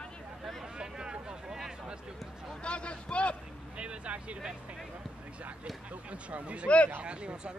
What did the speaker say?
It was actually the best thing ever. Exactly. Don't.